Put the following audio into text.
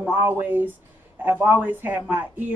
I've always had my ear.